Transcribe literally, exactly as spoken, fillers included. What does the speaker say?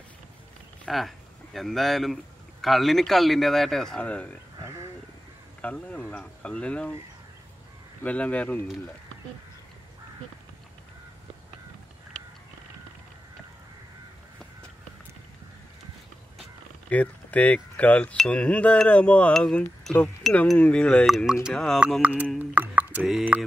ആ എന്തായാലും കള്ളിന് കള്ളിന്റെതായ ടേസ്റ്റ്. അതെ അതെ, അത് കള്ള് കള്ളാണ്, കള്ളിന് വെല്ലം വേറെ ഒന്നുമില്ല. ത്തേക്കാൾ സുന്ദരമാകും സ്വപ്നം വിളയും ഗ്രാമം. പ്രേമ.